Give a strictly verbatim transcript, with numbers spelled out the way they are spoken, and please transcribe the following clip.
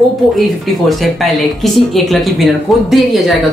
Oppo A fifty four से पहले किसी एक लकी विनर को दे दिया जाएगा।